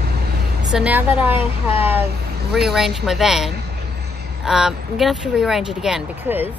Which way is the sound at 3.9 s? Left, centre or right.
Right.